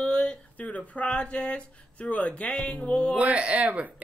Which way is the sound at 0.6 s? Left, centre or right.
Left.